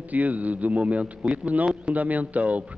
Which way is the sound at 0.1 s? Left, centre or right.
Right.